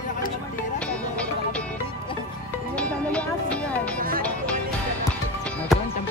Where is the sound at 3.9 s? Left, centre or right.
Right.